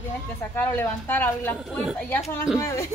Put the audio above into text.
Tienes que sacar o levantar, abrir las puertas. Y ya son las 9.